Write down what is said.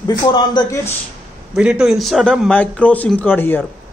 Before on the kits, we need to insert a micro SIM card here.